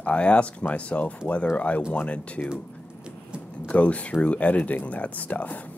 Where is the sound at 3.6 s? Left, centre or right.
Left.